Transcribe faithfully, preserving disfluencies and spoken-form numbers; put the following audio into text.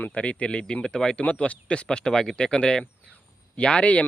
ಅಂತ ರೀತಿಯಲ್ಲಿ ಬಿಂಬಿತವಾಯಿತು ಮತ್ತು ಅಷ್ಟು ಸ್ಪಷ್ಟವಾಗಿತ್ತು. ಯಾಕಂದರೆ ಯಾರೇ ಎಮ್.